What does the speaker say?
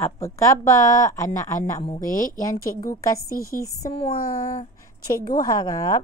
Apa khabar anak-anak murid yang cikgu kasihi semua? Cikgu harap